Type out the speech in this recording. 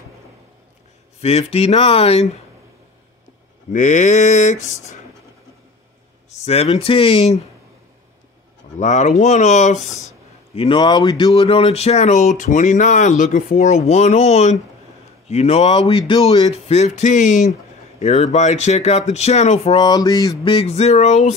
59. Next. 17. A lot of one-offs. You know how we do it on the channel. 29, looking for a one on. You know how we do it. 15. Everybody check out the channel for all these big zeros.